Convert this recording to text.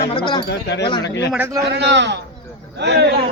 ಮಡಕಲ.